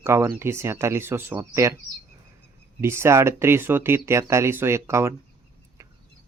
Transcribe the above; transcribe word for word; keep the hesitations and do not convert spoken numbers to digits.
એકાવનથી સેંતાલીસો સોતેર, ડીસા આડત્રીસોથી તેતાલીસો એકાવન.